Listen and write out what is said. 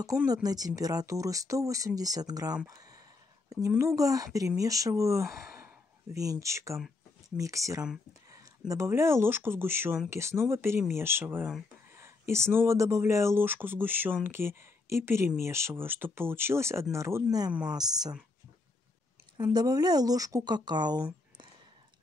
Комнатной температуры 180 грамм. Немного перемешиваю венчиком, миксером. Добавляю ложку сгущенки, снова перемешиваю. И снова добавляю ложку сгущенки и перемешиваю, чтобы получилась однородная масса. Добавляю ложку какао.